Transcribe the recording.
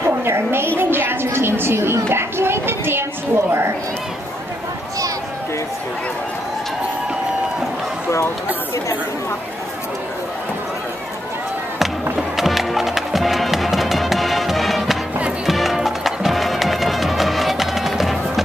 Perform their amazing jazz routine to evacuate the dance floor. Dance floor. Well,